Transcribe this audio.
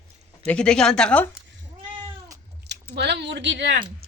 দেখি দেখি, আমি তাকাও। বলো মুরগির রান।